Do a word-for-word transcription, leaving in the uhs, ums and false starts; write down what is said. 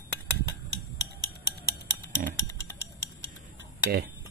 Oke,